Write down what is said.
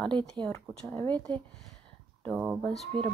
रहे थे और कुछ आए हुए थे। तो बस फिर।